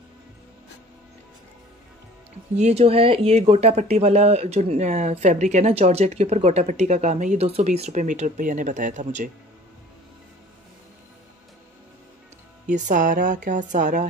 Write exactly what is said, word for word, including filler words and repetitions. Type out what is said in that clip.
ये जो है ये गोटा पट्टी वाला जो फैब्रिक है ना, जॉर्जेट के ऊपर गोटा पट्टी का काम है, ये दो सौ बीस रुपये मीटर भैया ने बताया था मुझे। ये सारा का सारा।